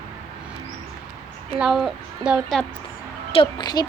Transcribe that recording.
เราจะ จบคลิป